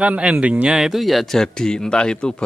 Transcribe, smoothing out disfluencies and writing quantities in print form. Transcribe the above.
Kan endingnya itu ya jadi entah itu.